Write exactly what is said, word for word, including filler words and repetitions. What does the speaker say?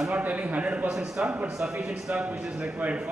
Not telling hundred percent stock, but sufficient stock which is required.